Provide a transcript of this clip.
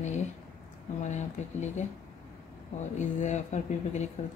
ये हमारे यहाँ पे क्लिक है और इस FRP पे क्लिक करते।